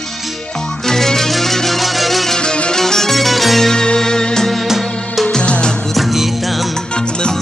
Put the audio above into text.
Kabut hitam.